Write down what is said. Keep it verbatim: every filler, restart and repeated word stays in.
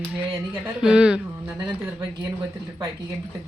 ಹೇಳಿ ಎಲ್ಲರಿಗೂ. ನನಗಂತ ಇದ್ರ ಬಗ್ಗೆ ಏನು ಗೊತ್ತಿಲ್ರಿಪ್ಪ, ಆಕಿಗೆ ಬಿಟ್ಟಿದ್ದು.